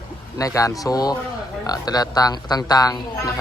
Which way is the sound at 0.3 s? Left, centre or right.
Centre.